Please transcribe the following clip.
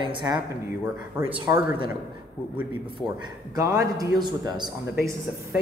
Things happen to you, or it's harder than it would be before. God deals with us on the basis of